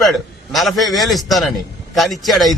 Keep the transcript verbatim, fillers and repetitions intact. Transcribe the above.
చెప్పాడు నలభై వేలు ఇస్తానని, కానీ ఇచ్చాడు ఐదు.